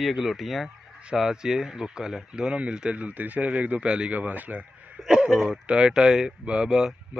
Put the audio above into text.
ये गलोटियाँ हैं, साथ ये गुक्कल है, दोनों मिलते जुलते, सिर्फ एक दो पैली का फासला है। तो टाई टाई बाबा।